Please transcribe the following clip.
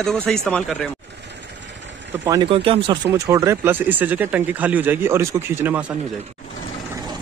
देखो सही इस्तेमाल कर रहे हैं। तो पानी को क्या हम सरसों में छोड़ रहे हैं, प्लस इससे जो क्या टंकी खाली हो जाएगी और इसको खींचने में आसानी हो जाएगी।